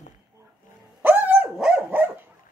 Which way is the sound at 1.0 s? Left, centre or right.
Right.